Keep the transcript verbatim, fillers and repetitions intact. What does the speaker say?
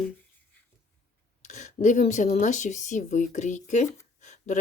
Дивимося на наші всі викрійки. До